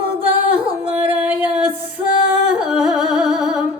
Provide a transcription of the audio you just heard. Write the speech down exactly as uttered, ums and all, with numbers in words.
Dağlara yatsam.